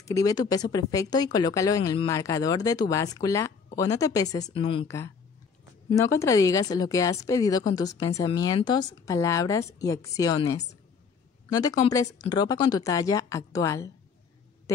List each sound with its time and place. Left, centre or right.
0.0 s speech: centre